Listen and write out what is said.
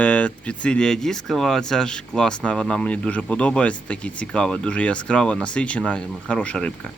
Піцилія дискова, ця ж класна, вона мені дуже подобається, такі цікава, дуже яскрава, насичена, ну, хороша рибка.